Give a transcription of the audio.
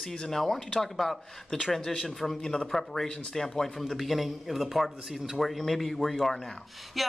Season now. Why don't you talk about the transition from, the preparation standpoint from the beginning of the part of the season to where you are now? Yeah.